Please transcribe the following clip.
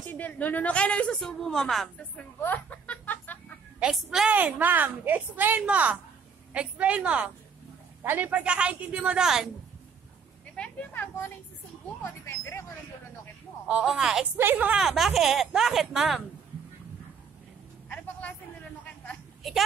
Lulunukin o isusubo mo, ma'am? Susubo. Explain, ma'am. Explain mo. Explain mo. Ano yung pagkakaintindi mo doon? Depende, ma'am, kung ano yung susubo mo. Depende rin kung ano lulunukin mo. Oo nga. Explain mo nga. Bakit? Bakit, ma'am? Ano ba klase lulunukin, ma'am? Ikaw.